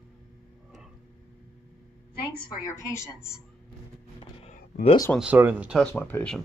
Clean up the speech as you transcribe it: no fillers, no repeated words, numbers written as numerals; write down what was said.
Thanks for your patience. This one's starting to test my patience.